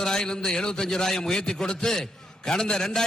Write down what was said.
ரூபாயிலிருந்து 75 ரூபாயும் உயர்த்தி கொடுத்து கடந்த